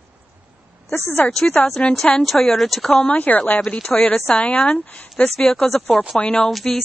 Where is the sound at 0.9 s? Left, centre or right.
Left.